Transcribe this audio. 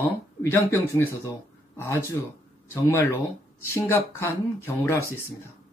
위장병 중에서도 아주 정말로 심각한 경우라 할 수 있습니다.